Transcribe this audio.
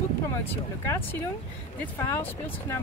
Boekpromotie op locatie doen. Dit verhaal speelt zich namelijk.